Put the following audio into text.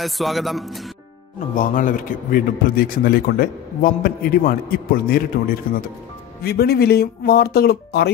സ്വാഗതം. വാങ്ങാനുള്ളവർക്ക് വീണ്ടും പ്രതീക്ഷ നൽകിക്കൊണ്ട് വമ്പൻ ഇടിവാണ് ഇപ്പോൾ നേരിട്ടുകൊണ്ടിരിക്കുന്നത്. വിപണി വിലയും വാർത്തകളും.